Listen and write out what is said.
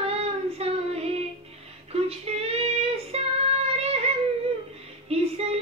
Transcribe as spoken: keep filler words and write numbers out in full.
है, कुछ ऐसा रहम। इस।